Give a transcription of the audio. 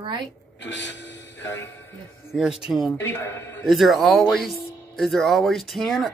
Right? Yes. Yes, 10. Is there always 10?